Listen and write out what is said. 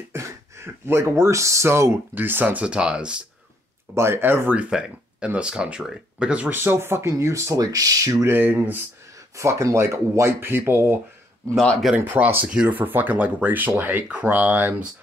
Like, we're so desensitized by everything in this country because we're so fucking used to, like, shootings, fucking, like, white people not getting prosecuted for fucking, like, racial hate crimes.